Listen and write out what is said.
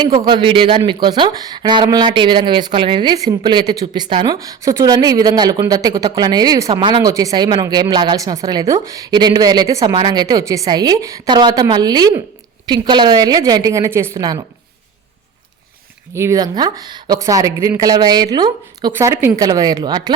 ఇంకొక వీడియో కానీ మీకోసం నార్మల్ not ఏ విధంగా వేసుకోవాలనేది సింపుల్గా అయితే చూపిస్తాను. సో చూడండి, ఈ విధంగా అల్లుకున్న తర్వాత ఎక్కువ తక్కువలు అనేవి సమానంగా వచ్చేసాయి. మనం ఏం లాగాల్సిన అవసరం లేదు. ఈ రెండు వైర్లు అయితే సమానంగా అయితే వచ్చేసాయి. తర్వాత మళ్ళీ పింక్ కలర్ వైర్లే జాయింటింగ్ అనేది చేస్తున్నాను. ఈ విధంగా ఒకసారి గ్రీన్ కలర్ వైర్లు, ఒకసారి పింక్ కలర్ వైర్లు అట్లా.